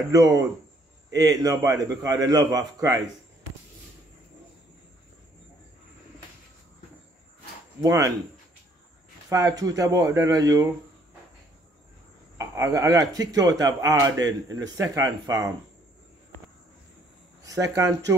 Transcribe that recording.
I don't hate nobody because of the love of Christ. 1. 5 truth about Donahue. I got kicked out of Arden in the second form. Second truth.